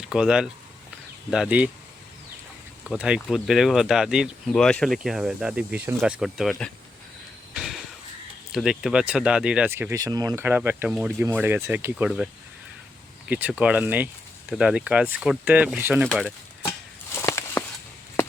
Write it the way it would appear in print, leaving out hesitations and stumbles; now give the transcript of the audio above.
কোদাল দাদি কোথায় পুঁতবে দেখো, দাদির বয়স হলে কী হবে, দাদি ভীষণ কাজ করতে পারে। তো দেখতে পাচ্ছ দাদির আজকে ভীষণ মন খারাপ, একটা মুরগি মরে গেছে, কি করবে, কিছু করার নেই। তো দাদি কাজ করতে ভীষণই পারে।